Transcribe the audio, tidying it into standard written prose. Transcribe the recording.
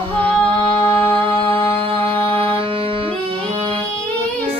নি।